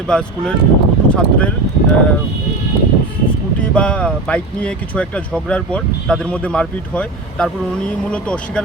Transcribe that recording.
বা স্কুলের দুটো ছাত্রের স্কুটি বা বাইক নিয়ে কিছু একটা ঝগড়ার পর তাদের মধ্যে মারপিট হয়। তারপর উনি মূলত অস্বীকার।